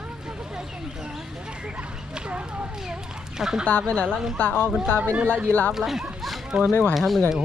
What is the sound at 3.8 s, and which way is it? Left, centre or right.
Speech, left.